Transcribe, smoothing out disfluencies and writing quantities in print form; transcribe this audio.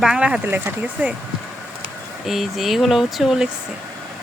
বাংলা হাতে লেখা, ঠিক আছে? এই যে এগুলো হচ্ছে ও লিখছে।